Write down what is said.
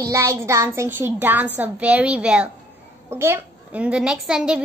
Likes dancing. She dances very well. Okay, in the next Sunday.